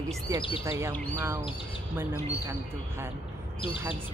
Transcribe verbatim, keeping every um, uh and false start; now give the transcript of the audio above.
Bagi setiap kita yang mau menemukan Tuhan, Tuhan.